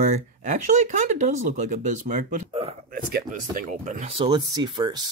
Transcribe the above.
Actually, it kind of does look like a Bismarck, but let's get this thing open. So let's see first.